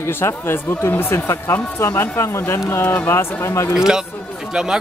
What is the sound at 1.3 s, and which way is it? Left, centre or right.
Speech, left.